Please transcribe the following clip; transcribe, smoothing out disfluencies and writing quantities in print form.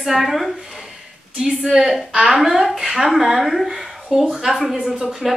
Sagen, diese Arme kann man hochraffen. Hier sind so Knöpfe.